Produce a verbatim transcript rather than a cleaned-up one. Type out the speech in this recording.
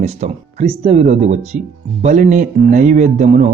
గమనిస్తాం. క్రీస్తు విరోధి వచ్చి బలిని, నైవేద్యమును.